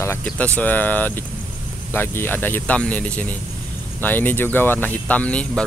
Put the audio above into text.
Kita lagi ada hitam nih di sini. Nah, ini juga warna hitam nih baru.